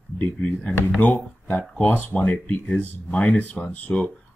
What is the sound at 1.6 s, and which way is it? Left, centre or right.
Speech, left.